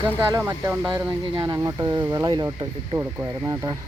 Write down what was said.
കാലോ മറ്റോ ഉണ്ടായിരുന്നെങ്കിൽ ഞാൻ അങ്ങോട്ട് വിളയിലോട്ട് ഇട്ട് കൊടുക്കുമായിരുന്നു കേട്ടോ.